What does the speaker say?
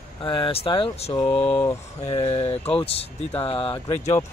Style. So coach did a great job.